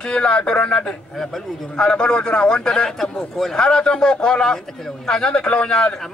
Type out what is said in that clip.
Kiilaa doroŋ na de. A la baluwo doroŋ. A la baluwo doroŋ, wo nte de. Hari a tamboo koolaa. Hari a tamboo koolaa. A ɲanta ke la wo ɲaa le.